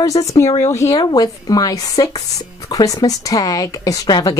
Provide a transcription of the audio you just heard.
It's Muriel here with my sixth Christmas tag extravaganza.